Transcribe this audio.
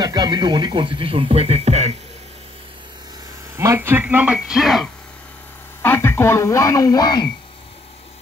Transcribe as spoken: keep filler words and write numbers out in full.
Ka miluongo ni Constitution twenty ten. Ma chik namba achiel, Article one one.